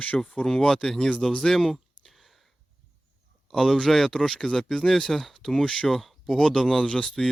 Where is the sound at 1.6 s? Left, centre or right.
Centre.